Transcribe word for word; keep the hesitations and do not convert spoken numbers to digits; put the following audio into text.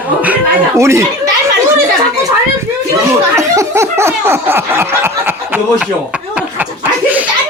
맞아. 운이. 자꾸 자리를 비우고 여보시오. 아, 그래서.